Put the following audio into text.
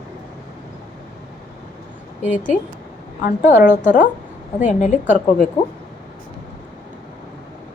ಈ ರೀತಿ ಅಂಟು ಅರಳೋ ಥರ ಅದು ಎಣ್ಣೆಯಲ್ಲಿ ಕರ್ಕೋಬೇಕು.